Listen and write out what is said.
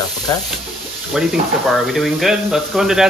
Okay? What do you think so far? Are we doing good? Let's go into Dad's.